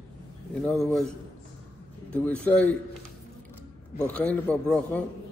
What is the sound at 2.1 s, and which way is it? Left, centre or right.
Speech, centre.